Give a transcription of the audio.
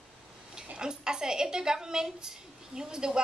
I said if the government used the